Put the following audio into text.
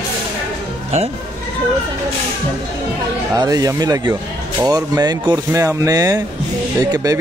हैं? अरे यम्मी लगी हो। और मेन कोर्स में हमने एक बेबी।